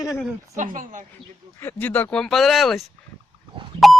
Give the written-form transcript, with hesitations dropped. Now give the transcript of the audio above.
Пошел нахуй, дедок. Дедок, вам понравилось?